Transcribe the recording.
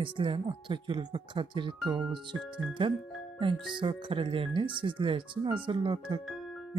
Neslihan Atagül ve Kadir Doğulu çiftinden en güzel karelerini sizler için hazırladık.